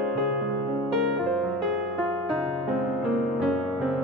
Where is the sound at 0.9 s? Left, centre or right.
Centre.